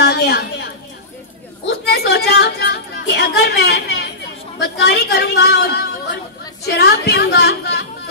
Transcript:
आ गया। उसने सोचा कि अगर मैं बदकारी करूंगा और शराब पीऊंगा।